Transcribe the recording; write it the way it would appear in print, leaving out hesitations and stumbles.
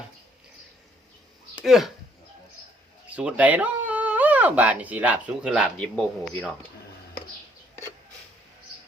เออ สูตรใดเนาะบาดนี้สิลาบสุกคือลาบดิบบ่ฮู้พี่น้อง